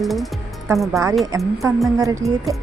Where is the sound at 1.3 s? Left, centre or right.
Centre.